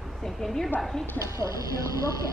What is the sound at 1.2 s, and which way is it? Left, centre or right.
Speech, right.